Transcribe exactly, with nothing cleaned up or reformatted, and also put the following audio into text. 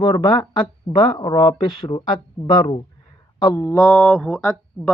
বা, আকবা, র পেশরু, আকবারু, আল্লাহু আকবার।